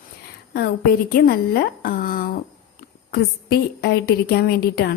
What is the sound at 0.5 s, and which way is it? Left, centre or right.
A woman's voice, left.